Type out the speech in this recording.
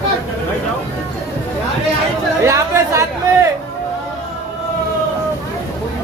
यहाँ पे साथ में।